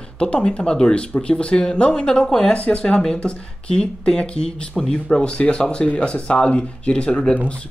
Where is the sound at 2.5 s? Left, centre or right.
Left.